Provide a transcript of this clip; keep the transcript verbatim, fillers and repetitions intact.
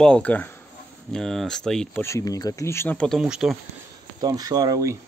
Балка э, стоит подшипник отлично, потому что там шаровый.